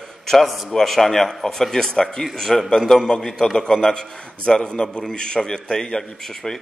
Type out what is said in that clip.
Czas zgłaszania ofert jest taki, że będą mogli to dokonać zarówno burmistrzowie tej, jak i przyszłej.